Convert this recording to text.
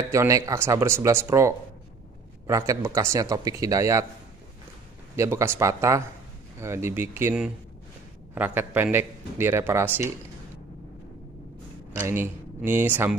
Yonex Axaber 11 Pro, raket bekasnya Taufik Hidayat. Dia bekas patah, dibikin raket pendek, direparasi. Nah, ini sambung.